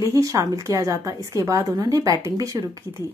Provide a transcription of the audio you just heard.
ही शामिल किया जाता। इसके बाद उन्होंने बैटिंग भी शुरू की थी।